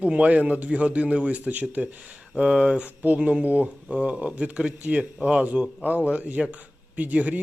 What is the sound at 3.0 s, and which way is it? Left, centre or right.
Speech, right.